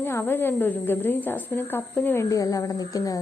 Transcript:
അവർ രണ്ടുപേരും ഗബ്രിയും ജാസ്മിനും കപ്പിന് വേണ്ടിയല്ല അവിടെ നിൽക്കുന്നത്.